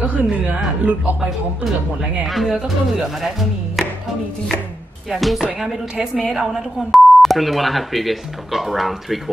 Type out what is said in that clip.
ก็คือเนื้อหลุดออกไปพร้อมเปลือกหมดแล้วไง เนื้อก็คือเหลือมาได้เท่านี้ เท่านี้จริงๆ อยากดูสวยงามไปดู Tastemade เอานะทุกคน From the one I had previous, I've got around three.